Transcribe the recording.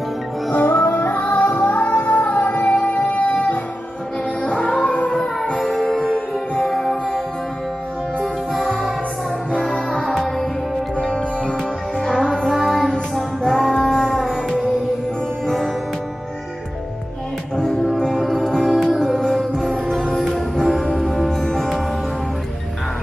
All I wanted and all I needed to find somebody. I'll find somebody like you.